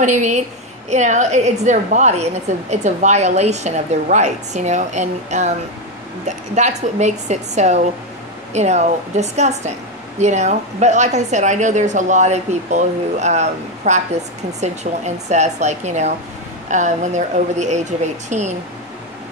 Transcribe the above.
What I mean? You know, it's their body, and it's a violation of their rights, you know, and that's what makes it so, you know, disgusting, you know. But like I said, I know there's a lot of people who practice consensual incest, like, you know, when they're over the age of 18.